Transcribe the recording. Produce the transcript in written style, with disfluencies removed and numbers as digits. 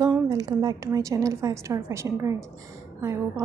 Welcome back to my channel 5 Star Fashion Trends. I hope.